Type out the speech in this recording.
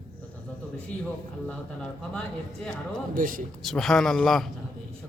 তত যত বেশি হোক আল্লাহ তাআলার ক্ষমা এর চেয়ে আরো বেশি। সুবহানাল্লাহ। তাহলে এই।